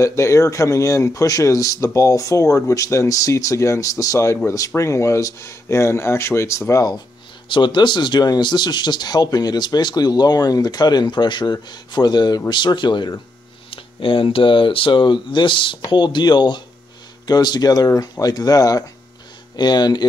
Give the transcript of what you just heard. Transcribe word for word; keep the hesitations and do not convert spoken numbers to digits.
The air coming in pushes the ball forward, which then seats against the side where the spring was and actuates the valve. So what this is doing is this is just helping it. It's basically lowering the cut-in pressure for the recirculator. And uh, so this whole deal goes together like that, and it